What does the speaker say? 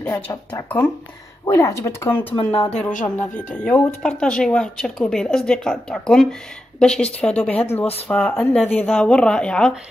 الإعجاب تاعكم، وإلا عجبتكم نتمنى ديروا j'aime la vidéo وتبارطاجيوه وتشاركوا به الأصدقاء تاعكم باش يستفادوا بهذه الوصفة اللذيذة والرائعه.